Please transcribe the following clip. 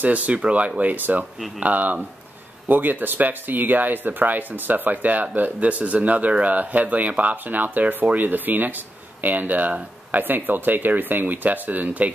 Is super lightweight, so we'll get the specs to you guys, the price and stuff like that, but this is another headlamp option out there for you, the Feniex, and I think they'll take everything we tested and take